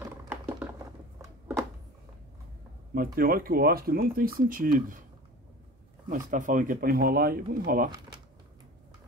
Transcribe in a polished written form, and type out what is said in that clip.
Mas tem hora que eu acho que não tem sentido. Mas você tá falando que é para enrolar, eu vou enrolar.